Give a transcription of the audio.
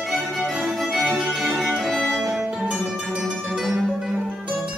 (no speech)